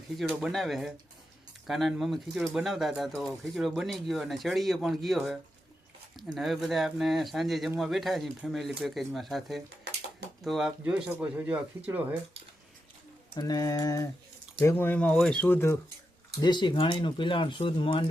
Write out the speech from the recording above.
ખીચડો બનાવે છે. કાનાની મમ્મી ખીચડો બનાવતા હતા તો ખીચડો બની ગયો અને ચડીએ પણ ગયો છે. અને હવે બધા આપણે સાંજે જમવા બેઠા છીએ ફેમિલી પેકેજમાં સાથે. તો આપ જોઈ શકો છો, જો આ ખીચડો છે અને ભેગું એમાં હોય શુદ્ધ દેશી ઘાણીનું પિલાણ, શુદ્ધ માંડ.